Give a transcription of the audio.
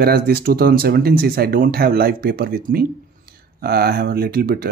Whereas this 2017, since I don't have live paper with me, I have a little bit